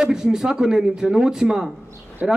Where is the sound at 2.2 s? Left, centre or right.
Right.